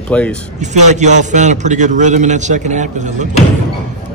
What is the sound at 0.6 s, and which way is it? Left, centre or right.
A man's voice, right.